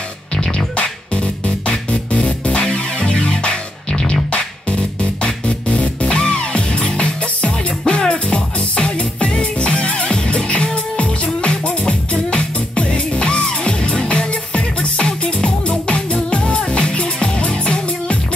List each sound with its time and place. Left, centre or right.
0.7 s music: left